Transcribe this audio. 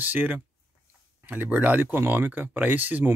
A liberdade econômica para esses momentos.